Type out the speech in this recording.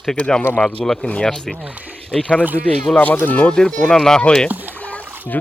থেকে যে আমরা মাছগুলোকে নিয়ে আসছি, এইখানে যদি এইগুলো আমাদের নদীর পোনা না হয়ে।